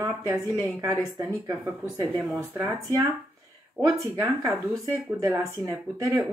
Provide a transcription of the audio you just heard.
Noaptea zilei în care Stănică făcuse demonstrația, o țigancă aduse cu de la sine putere.